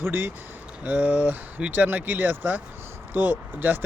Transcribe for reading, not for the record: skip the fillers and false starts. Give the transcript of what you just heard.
थोडी विचारणा केली असता तो जास्त.